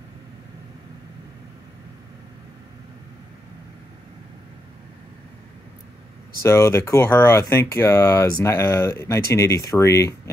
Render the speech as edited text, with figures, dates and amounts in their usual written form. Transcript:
So the Kuwahara, I think, is 1983,